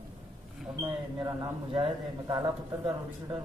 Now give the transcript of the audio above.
अब मैं, मेरा नाम मुजाहिद है, मैं काला पत्थर का रोडी शूटर।